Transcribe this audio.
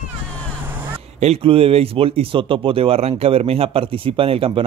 El Club de Béisbol Isótopos de Barrancabermeja participa en el campeonato.